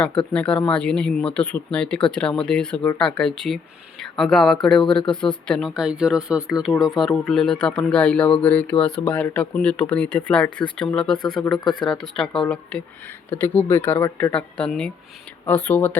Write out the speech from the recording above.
टाकत नाही, कारण माझी ना हिंमतच होत नाही ते कचऱ्यामध्ये हे सगळं टाकायची. गावाकडे वगैरे कसं असते ना, काही जर असं असलं थोडंफार उरलेलं तर आपण गाईला वगैरे किंवा असं बाहेर टाकून देतो, पण इथे फ्लॅट सिस्टमला कसं सगळं कचऱ्यातच टाकावं लागते, तर ते खूप बेकार वाटतं टाकताना. असो आता.